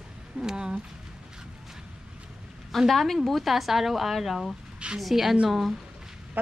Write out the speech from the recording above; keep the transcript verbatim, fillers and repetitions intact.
Oh. Ang daming butas araw-araw. Si ano,